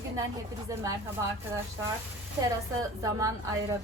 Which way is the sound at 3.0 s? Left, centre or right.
Centre.